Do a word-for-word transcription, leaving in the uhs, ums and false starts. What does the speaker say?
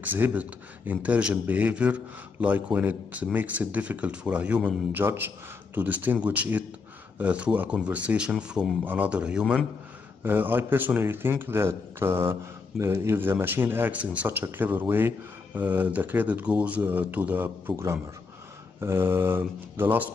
Exhibit intelligent behavior, like when it makes it difficult for a human judge to distinguish it uh, through a conversation from another human. Uh, I personally think that uh, if the machine acts in such a clever way, uh, the credit goes uh, to the programmer. Uh, the last.